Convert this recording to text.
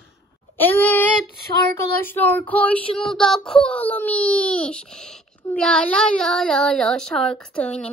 Evet arkadaşlar, karşınızda Koalamiş. La la la la la şarkı.